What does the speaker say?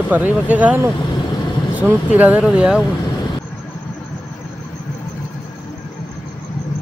Para arriba, ¿qué gano? Es un tiradero de agua.